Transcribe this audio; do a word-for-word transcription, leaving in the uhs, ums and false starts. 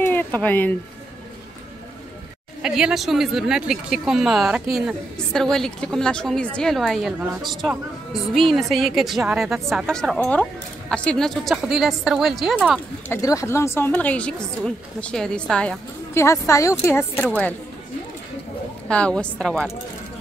طبعا هادي هي la chemise البنات اللي قلت لكم، راه كاين السروال اللي قلت لكم la chemise ديالو، ها هي البنات شفتوها زوينة، حتى هي كتجي عريضة تسعطاش اورو. عرفتي البنات وتاخذي لها السروال ديالها ديري واحد l'ensemble غيجيك زوين. ماشي هذه صايه، فيها الصايه وفيها السروال، ها هو السروال.